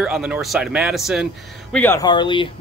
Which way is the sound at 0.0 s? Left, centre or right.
Centre.